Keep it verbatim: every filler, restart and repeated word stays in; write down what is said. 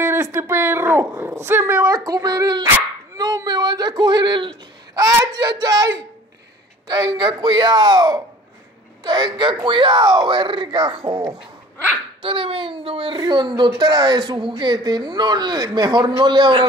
Este perro se me va a comer el... No me vaya a coger el... ¡Ay, ay, ay! Tenga cuidado. Tenga cuidado, vergajo. Tremendo berriondo, trae su juguete. No le... Mejor no le abra.